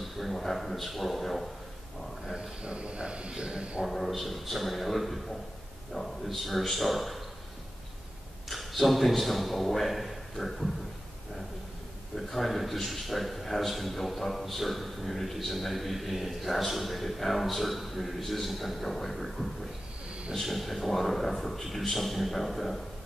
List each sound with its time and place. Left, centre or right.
0.2 s a man's voice: centre
2.3 s speech: right
3.8 s a man's voice: centre
8.5 s a man's voice: centre
12.2 s a man's voice: centre